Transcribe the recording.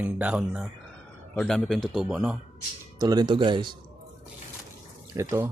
Dahon na or dami pa yung tutubo, no? Tulad nito guys. Ito.